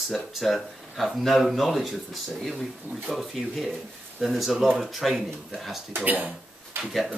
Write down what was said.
That have no knowledge of the sea, and we've got a few here, then there's a lot of training that has to go on to get them.